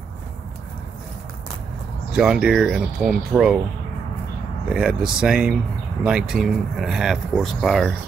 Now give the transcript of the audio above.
John Deere and the PullingPro, they had the same 19.5 horsepower.